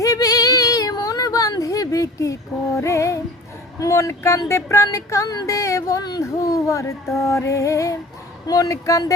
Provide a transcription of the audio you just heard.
মন বান্ধিবি কি করে, মন কান্দে প্রাণ কান্দে বন্ধু আর তরে, মন কান্দে।